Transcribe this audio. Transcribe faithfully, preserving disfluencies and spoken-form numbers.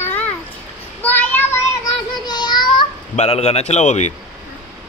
बारह गाना चलाओ अभी।